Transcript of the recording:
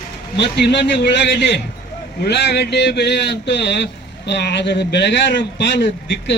ಮತ್ತು ಇನ್ನೊಂದು ಉಳ್ಳಾಗಡ್ಡಿ ಬೆಳೆ ಅಂತೂ ಅದರ ಬೆಳೆಗಾರ ಪಾಲು ದಿಕ್ಕ.